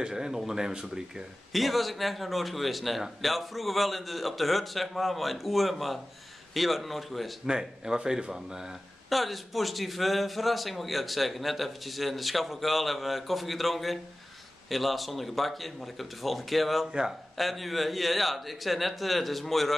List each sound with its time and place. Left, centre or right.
0.0 s speech: centre
1.5 s a man's voice: centre
7.4 s speech: centre
9.1 s a man's voice: centre